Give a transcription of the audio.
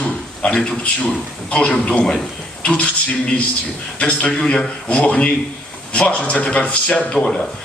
А не тупцюй, кожен думай, тут в цім місці, де стою я в вогні, важиться тепер вся доля.